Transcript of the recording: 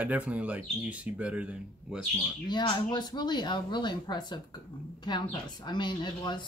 I definitely like UC better than Westmont. Yeah, it was really a really impressive campus. I mean, it was.